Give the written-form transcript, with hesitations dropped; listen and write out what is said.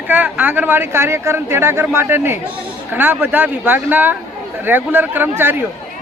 આંગણવાડી કાર્યકર તેડાગર માટેની ઘણા બધા વિભાગના રેગ્યુલર કર્મચારીઓ.